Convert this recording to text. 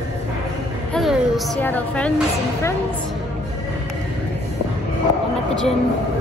Hello, Seattle friends and friends. I'm at the gym.